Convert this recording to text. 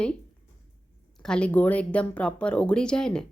ખાલી ગોળ એકદમ પ્રોપર ઓગળી જાય ને.